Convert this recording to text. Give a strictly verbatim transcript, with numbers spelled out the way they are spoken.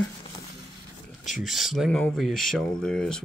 To sling over your shoulders.